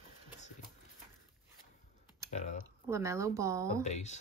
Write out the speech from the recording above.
Let's see. Got a LaMelo Ball. A base.